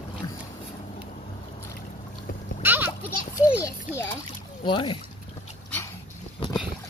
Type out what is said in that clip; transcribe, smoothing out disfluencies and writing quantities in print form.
I have to get serious here. Why?